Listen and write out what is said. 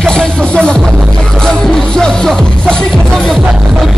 Che penso solo a quello che sono più sotto. Sappi che non mi ho fatto.